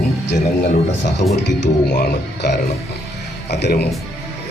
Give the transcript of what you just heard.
ജനങ്ങളുടെ സഹവർത്തിത്വവുമാണ് കാരണം. അത്തരം.